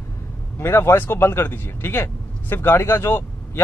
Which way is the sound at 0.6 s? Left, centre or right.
Left.